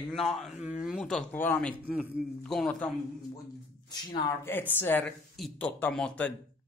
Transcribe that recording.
Na, mutatok valamit, gondoltam, hogy csinálok. Egyszer itt-ott, ott egy.